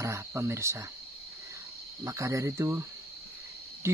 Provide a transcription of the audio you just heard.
Para pemirsa. Maka dari itu, di